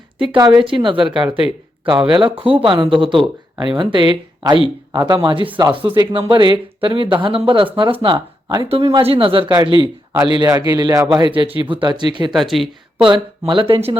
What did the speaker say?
ती काव्याची नजर काढते. काव्याला खूप आनंद होतो आणि म्हणते, आई, आता माझी सासूच एक नंबर आहे तर मी 10 नंबर असणारच ना. आणि तुम्ही माझी नजर काढली, आलेल्या गेलेल्या बाहेरच्याची, भूताची, खेताची, पण मला त्यांची.